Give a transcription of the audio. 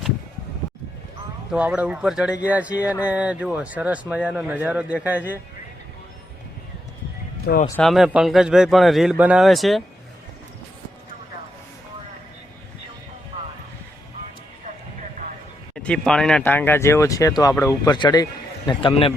તો આપણે ઉપર ચડી ગયા છીએ અને જુઓ, સરસ મજાનો નજારો દેખાય છે. તો સામે પંકજભાઈ પણ રીલ બનાવે છે. એથી પાણીના ટાંકા જેવો છે. તો આપણે ઉપર ચડી ને તમને.